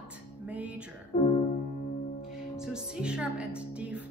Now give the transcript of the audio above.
Major. So C sharp and D.